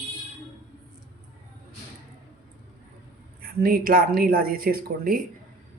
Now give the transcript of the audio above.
అన్నీ ఇలా చేసేసుకోండి.